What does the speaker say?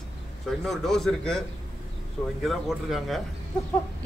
So இன்னொரு dose இருக்குது. So இங்கே தான் போட்டிருக்காங்க.